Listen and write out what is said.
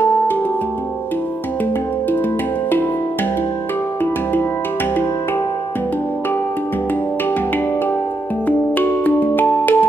(no speech)